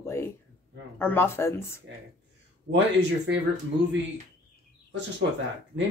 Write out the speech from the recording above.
Or muffins. Okay. What is your favorite movie? Let's just go with that. Name